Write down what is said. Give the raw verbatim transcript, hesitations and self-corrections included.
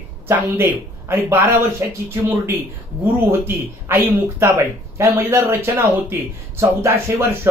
चांगदेव आणि बारा वर्षाची चिमुरडी गुरु होती आई मुक्ताबाई. काय मजेदार रचना होती. चौदाशे वर्ष.